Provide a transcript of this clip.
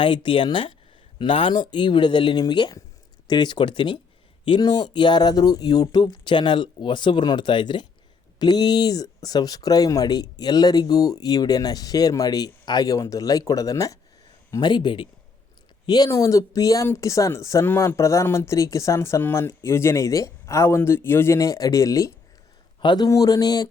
ಮಾಹಿತಿಯನ್ನು ನಾನು ಈ ವಿಡಿಯೋದಲ್ಲಿ ನಿಮಗೆ ತಿಳಿಸ್ಕೊಡ್ತೀನಿ. ಇನ್ನು ಯಾರಾದರೂ ಯೂಟ್ಯೂಬ್ ಚಾನಲ್ ಹೊಸಬ್ರು ನೋಡ್ತಾ ಇದ್ದರೆ ಪ್ಲೀಸ್ ಸಬ್ಸ್ಕ್ರೈಬ್ ಮಾಡಿ, ಎಲ್ಲರಿಗೂ ಈ ವಿಡಿಯೋನ ಶೇರ್ ಮಾಡಿ, ಹಾಗೆ ಒಂದು ಲೈಕ್ ಕೊಡೋದನ್ನು ಮರಿಬೇಡಿ. ಏನು ಒಂದು PM Kisan Samman, ಪ್ರಧಾನಮಂತ್ರಿ ಕಿಸಾನ್ ಸನ್ಮಾನ್ ಯೋಜನೆ ಇದೆ. ಆ ಒಂದು ಯೋಜನೆ ಅಡಿಯಲ್ಲಿ 13ನೇ.